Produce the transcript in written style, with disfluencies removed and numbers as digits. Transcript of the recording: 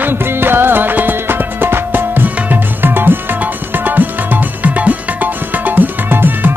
पिया रे।